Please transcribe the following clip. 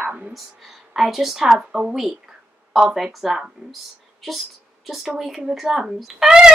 I just have a week of exams. Just a week of exams.